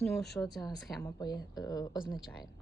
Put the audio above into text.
Що ця схема означає.